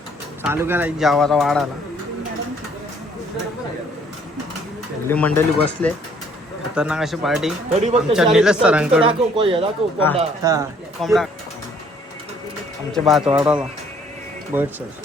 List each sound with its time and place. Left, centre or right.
0.4 s speech: centre
5.0 s speech: centre
7.7 s speech: centre
8.1 s speech: centre
9.0 s speech: centre
12.9 s speech: centre